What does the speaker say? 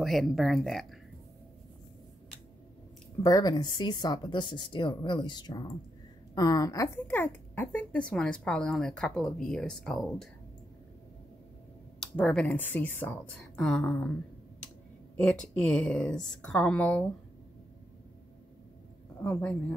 Go ahead and burn that. Bourbon and sea salt, but this is still really strong. I think this one is probably only a couple of years old. Bourbon and sea salt. It is caramel. Oh, wait a minute.